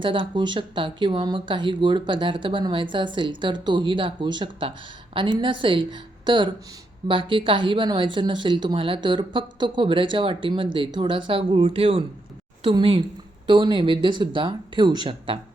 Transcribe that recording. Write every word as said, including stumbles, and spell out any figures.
दाखवू शकता किंवा मग काही गोड पदार्थ बनवायचा असेल तर तोही दाखवू शकता. आणि नसेल तर बाकी काही बनवायचं नसेल तुम्हाला तर फक्त खोबऱ्याच्या वाटीमध्ये थोडासा गूळ ठेवून तुम्ही तो नैवेद्यसुद्धा ठेवू शकता.